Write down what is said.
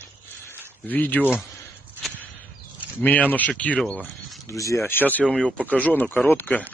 Видео. Меня оно шокировало, друзья. Сейчас я вам его покажу, оно короткое.